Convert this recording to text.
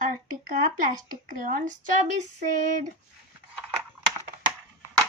Artica plastic crayons 24 shade.